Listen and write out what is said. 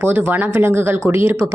போது வனவிலங்குகள் குடியிருப்பு.